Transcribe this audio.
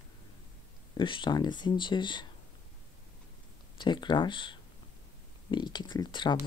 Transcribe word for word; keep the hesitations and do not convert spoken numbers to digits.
üç tane zincir, tekrar bir ikili trabzan.